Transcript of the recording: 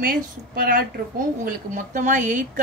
சூப்பராக இருக்கும். உங்களுக்கு மொத்தமாக 8.